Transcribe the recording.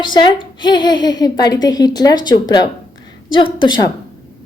Sir, হে হে হে হে, বাড়িতে Hitler চোপড়াও, যত সব।